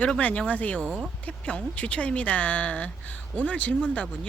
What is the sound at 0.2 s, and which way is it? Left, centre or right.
Speech, left.